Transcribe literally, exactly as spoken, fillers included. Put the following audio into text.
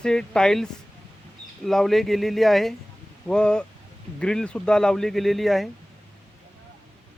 Tiles लावले गेलेली आहे व ग्रिल सुद्धा लावली गेलेली आहे.